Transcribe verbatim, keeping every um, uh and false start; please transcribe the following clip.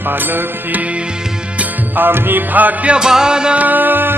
पालखी आम्ही भाग्यवान.